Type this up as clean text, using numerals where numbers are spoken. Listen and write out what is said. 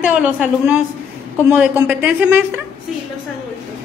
O los alumnos como de competencia, maestra. Sí, los adultos.